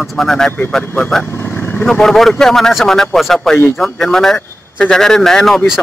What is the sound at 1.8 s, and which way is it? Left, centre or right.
Speech, centre.